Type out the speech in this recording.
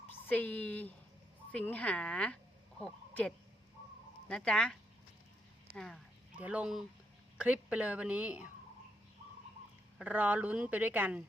4 สิงหา 67 นะจ๊ะ เดี๋ยวลงคลิปไปเลยวันนี้ รอลุ้นไปด้วยกัน